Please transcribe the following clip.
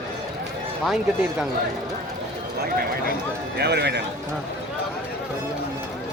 வாங்கி கட்டியிருக்காங்களா? வியாபாரம் வேண்டாம். ஆ. சரியான.